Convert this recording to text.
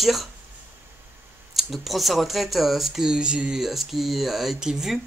Donc prendre sa retraite à ce qui a été vu.